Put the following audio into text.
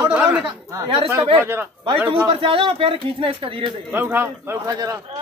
यार इसका भाई तुम ऊपर से आ जाओ, पैर खींचना इसका धीरे से। उठा जरा।